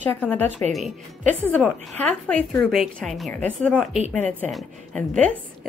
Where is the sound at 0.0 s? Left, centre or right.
Centre.